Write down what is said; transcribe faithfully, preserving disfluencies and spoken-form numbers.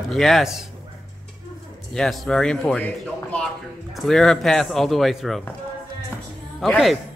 Yes. Yes, very important. Okay, don't block her. Clear her path all the way through. Okay. Yes.